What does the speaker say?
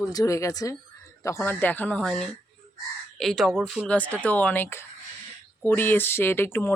ফুল ঝরে গেছে, তখন আর দেখানো হয়নি। এই টগর ফুল গাছটাতেও অনেক কড়ি এসছে, এটা একটু।